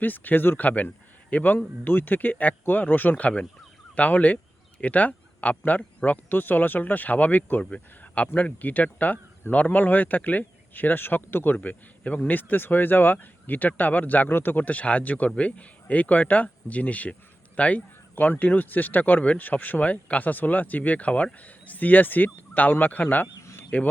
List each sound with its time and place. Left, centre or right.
0.0 s speech: left
7.6 s speech: left
23.6 s a sound: left